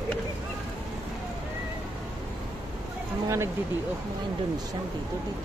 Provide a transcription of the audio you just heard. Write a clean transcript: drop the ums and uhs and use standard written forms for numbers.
Ang mga nagdi-day off, mga Indonesian dito.